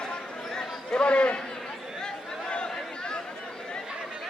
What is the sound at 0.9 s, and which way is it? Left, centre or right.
Speech, left.